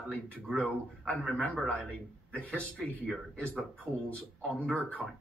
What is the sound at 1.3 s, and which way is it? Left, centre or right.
Speech, centre.